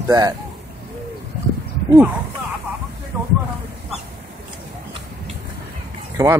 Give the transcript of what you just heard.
That. Ooh. Come on,